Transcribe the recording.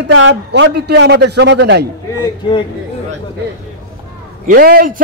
অদ্বিতীয় আমাদের সমাজে নাই। এই।